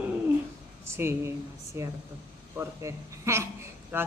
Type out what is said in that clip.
Sí, no es cierto, porque lo